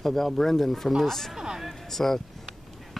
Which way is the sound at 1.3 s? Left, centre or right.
Centre.